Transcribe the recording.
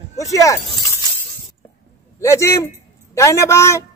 হুঁশিয়ার। লেজিম, ডাইনে বাঁয়ে।